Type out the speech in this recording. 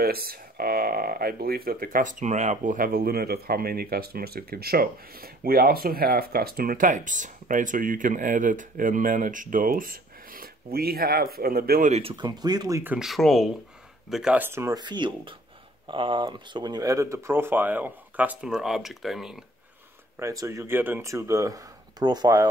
Is I believe that the customer app will have a limit of how many customers it can show. We also have customer types, right? So you can edit and manage those. We have an ability to completely control the customer field. So when you edit the profile, customer object, I mean, right? So you get into the profile.